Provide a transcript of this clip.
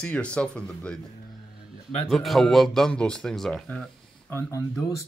See yourself in the blade. But, Look how well done those things are. On those.